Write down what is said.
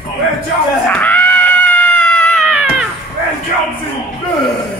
Johnson!